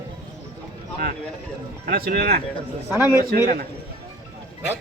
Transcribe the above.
అన్న సునీల్ అన్న. అన్న, మీరు. సునీల్ అన్న.